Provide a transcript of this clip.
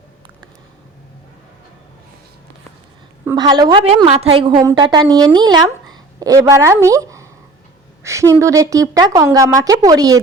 ভালোভাবে মাথায় ঘোমটাটা নিয়ে নিলাম। এবার আমি সিঁদুরের টিপটা গঙ্গা মাকে পরিয়ে।